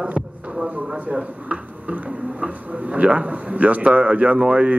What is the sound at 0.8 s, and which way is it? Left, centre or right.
Speech, right.